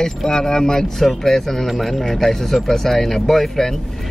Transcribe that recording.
Guys, para magsorpresa na naman, meron tayo susurpresahin na boyfriend.